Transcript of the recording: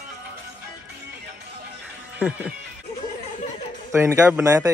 तो इनका भी बनाया था।